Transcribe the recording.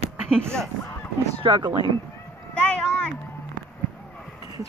He's struggling. Stay on. This is